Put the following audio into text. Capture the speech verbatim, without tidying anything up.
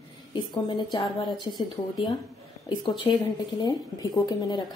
इसको मैंने चार बार अच्छे से धो दिया। इसको छह घंटे के लिए भिगो के मैंने रखा।